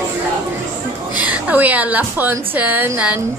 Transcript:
We are La Fontaine and